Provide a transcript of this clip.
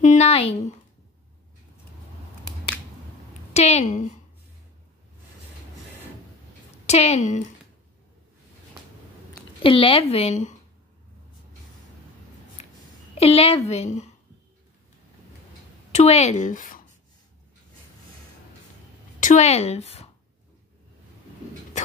9, 10, 10, 11, 11, 12, 12.